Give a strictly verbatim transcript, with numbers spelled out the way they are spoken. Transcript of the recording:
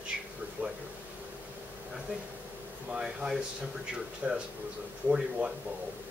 Reflector. I think my highest temperature test was a forty watt bulb.